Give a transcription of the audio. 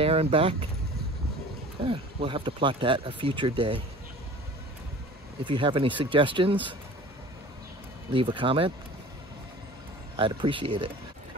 There and back. Yeah, we'll have to plot that a future day. If you have any suggestions, leave a comment. I'd appreciate it.